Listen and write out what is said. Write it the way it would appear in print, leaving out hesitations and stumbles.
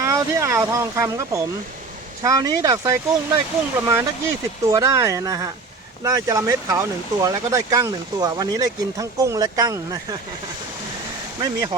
ที่อ่าวทองคำครับผมเช้านี้ดักไซกุ้งได้กุ้งประมาณสัก20 ตัวได้นะฮะ ได้จระเม็ดขาว1ตัวแล้วก็ได้กั้ง1ตัว วันนี้ได้กินทั้งกุ้งและกั้งนะ ไม่มีหอย